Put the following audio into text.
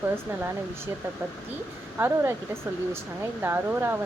பர்சனலான விஷயத்தை பற்றி அரோரா கிட்ட சொல்லி வச்சிட்டாங்க. இந்த அரோரா.